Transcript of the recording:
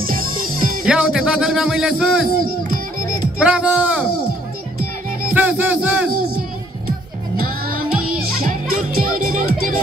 Ia uite, toată lumea mâinile sus! Bravo! Sus, sus, sus!